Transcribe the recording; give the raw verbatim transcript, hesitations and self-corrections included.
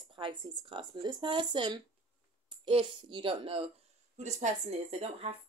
Pisces cusp. And this person, if you don't know who this person is, they don't have